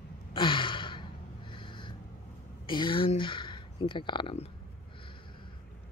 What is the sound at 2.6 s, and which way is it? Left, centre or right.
Speech, centre.